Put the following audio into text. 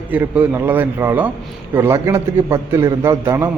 இருப்பது நல்லதென்றாலும் இவர் லக்னத்துக்கு 10 இருந்தால் தனம்.